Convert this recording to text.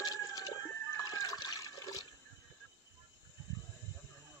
(no speech)